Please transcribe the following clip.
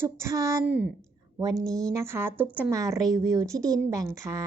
ทุกท่าน วันนี้นะคะตุ๊กจะมารีวิวที่ดินแบ่งขา